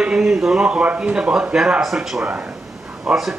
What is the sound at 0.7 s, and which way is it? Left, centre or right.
A man's voice, centre.